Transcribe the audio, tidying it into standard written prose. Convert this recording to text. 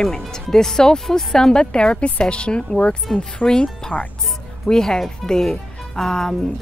The Soulful Samba Therapy session works in three parts. We have the